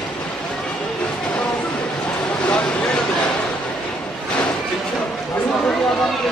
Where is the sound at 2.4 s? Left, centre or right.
Centre.